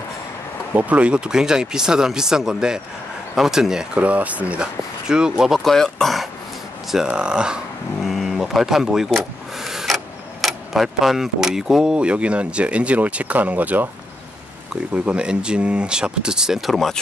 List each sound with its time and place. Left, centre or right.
0.7 s speech: right
4.0 s speech: right
5.6 s speech: centre
6.9 s speech: centre
8.0 s speech: centre
9.1 s a sound: centre
10.4 s speech: centre; by 13.8 s right
15.0 s speech: centre